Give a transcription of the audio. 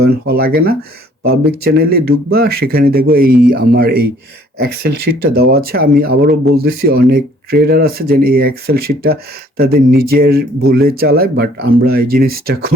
হওয়া লাগে না। পাবলিক চ্যানেলে ঢুকবা, সেখানে দেখো এই আমার এই এক্সেল শিটটা দেওয়া আছে। আমি আবারও বলতেছি, অনেক ট্রেডার আছে যে এই এক্সেল শিটটা তাদের নিজের বলে চালায়, বাট আমরা এই জিনিসটা